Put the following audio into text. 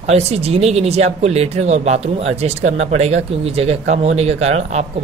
और इसी जीने के नीचे आपको लेटरिन और बाथरूम एडजस्ट करना पड़ेगा, क्योंकि जगह कम होने के कारण आपको।